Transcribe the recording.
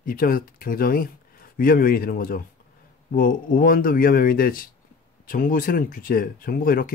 입장에서 굉장히 위험 요인이 되는 거죠. 뭐 5번도 위험 요인인데 정부 새로운 규제, 정부가 이렇게.